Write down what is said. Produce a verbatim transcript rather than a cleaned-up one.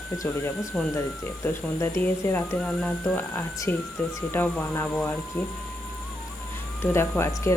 চলে যাব সন্ধ্যা দিতে। তো সন্ধ্যা দিয়ে এসে রাতে রান্না তো আছেই, তো সেটাও বানাবো আর কি। তো দেখো আজকে।